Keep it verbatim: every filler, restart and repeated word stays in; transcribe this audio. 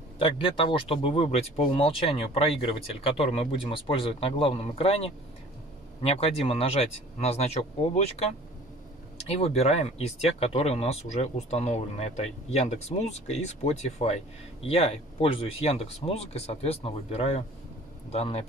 Так, для того, чтобы выбрать по умолчанию проигрыватель, который мы будем использовать на главном экране, необходимо нажать на значок облачка и выбираем из тех, которые у нас уже установлены. Это Яндекс.Музыка и Spotify. Я пользуюсь Яндекс.Музыкой, соответственно, выбираю данное.